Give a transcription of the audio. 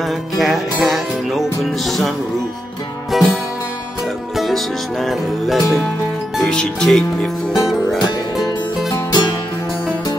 Cat hat and open the sunroof of Melissa's 911. Here she take me for a ride.